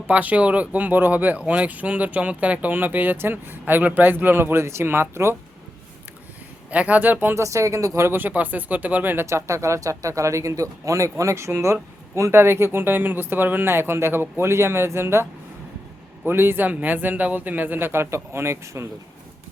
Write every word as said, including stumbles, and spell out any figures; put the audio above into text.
পাশে ওরকম বড় হবে। অনেক সুন্দর চমৎকার একটা ওড়না পেয়ে যাচ্ছেন। আর এগুলোর প্রাইসগুলো আমরা বলে দিচ্ছি, মাত্র এক হাজার পঞ্চাশ টাকা কিন্তু ঘরে বসে পারচেস করতে পারবেন। এটা চারটা কালার, চারটা কালারই কিন্তু অনেক অনেক সুন্দর। কোনটা রেখে কোনটা নেবেন বুঝতে পারবেন না। এখন দেখাবো কলিজা ম্যাজেন্ডা। কলিজা ম্যাজেন্ডা বলতে ম্যাজেন্ডা কালারটা অনেক সুন্দর।